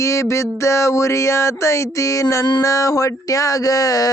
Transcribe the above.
ಬಿದ್ದ ಉರಿಯತೈತಿ ನನ್ನ ಹೊಟ್ಯಾಗ.